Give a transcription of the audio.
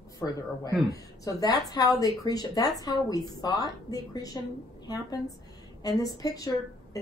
further away. So that's how the accretion, that's how we thought the accretion happens. And this picture